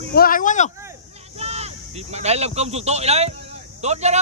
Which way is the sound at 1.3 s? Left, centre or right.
Right.